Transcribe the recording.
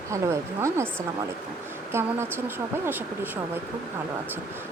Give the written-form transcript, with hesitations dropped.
Hello everyone, আসসালামু আলাইকুম। কেমন আছেন সবাই? আশা করি সবাই খুব ভালো আছেন।